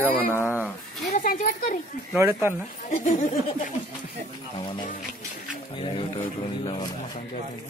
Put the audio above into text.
మీరు సంచి పట్టుకోర్రి. లోడెత్తాను.